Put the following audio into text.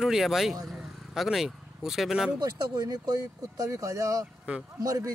जरूरी है भाई, है कि नहीं? उसके बिना बचता कोई नहीं, कोई कुत्ता भी खा जा, मर भी।